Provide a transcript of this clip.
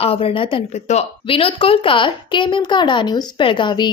ಆವರಣ ತಲುಪಿತ್ತು. Vinod Kolkar, KMM Kannada news, Belagavi.